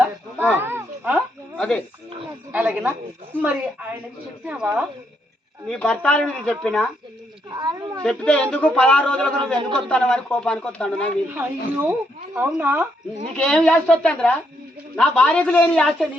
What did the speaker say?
ఆ? అదే. అలాగేనా? మరి ఆయనకు చెప్పావా? నీ భర్త నీకు చెప్పినా, చెప్తే ఎందుకు 16 రోజులకు నువ్వు ఎందుకు వస్తాను అని కోపానికి వస్తాను నా మీద. అయ్యో అవునా? నీకేం చేస్తొస్తుందిరా? నా భార్యకు లేని ఆశ.